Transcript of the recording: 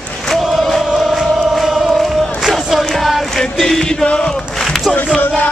Oh, yo soy argentino, soy soldado.